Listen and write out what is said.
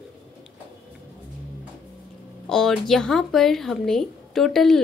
और यहाँ पर हमने टोटल